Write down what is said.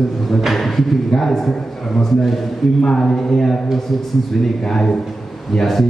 Budget, futhi ngalesikhathi ama-slide imali eyakusizwene ngayo yase.